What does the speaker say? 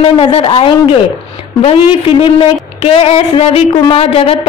में नजर आएंगे। वही फिल्म में KS Ravi Kumar, जगत।